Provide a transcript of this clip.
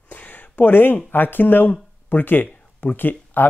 Porém, aqui não. Por quê? Porque a